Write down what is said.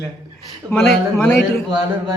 মানে।